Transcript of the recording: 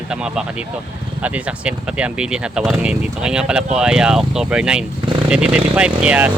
Mga baka dito. Ating saksiyan pati ang bilhin at tawaran ngayon dito. Ngayon nga pala po ay October 9, 2025. Kaya